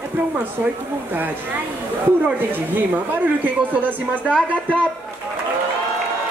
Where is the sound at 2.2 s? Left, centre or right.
Right.